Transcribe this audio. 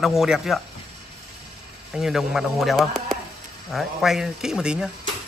Đồng hồ đẹp chưa ạ? Anh nhìn mặt đồng hồ đẹp không? Đấy, quay kỹ một tí nhá.